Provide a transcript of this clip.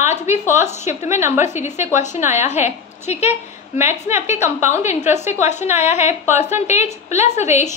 आज भी first shift में नंबर सीरीज से क्वेश्चन आया है, ठीक है। मैथ्स में आपके कंपाउंड इंटरेस्ट से क्वेश्चन आया है, परसेंटेज प्लस।